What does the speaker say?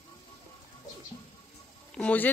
मुझे।